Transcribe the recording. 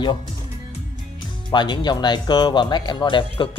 Vô. Và những dòng này cơ và mét em nó đẹp cực.